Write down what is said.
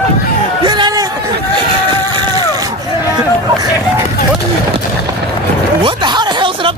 What the, how the hell is it up?